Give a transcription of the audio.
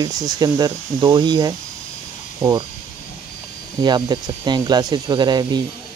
इसके अंदर दो ही है। और ये आप देख सकते हैं ग्लासेस वगैरह भी।